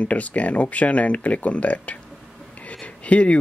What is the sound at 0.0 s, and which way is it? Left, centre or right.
Speech, left.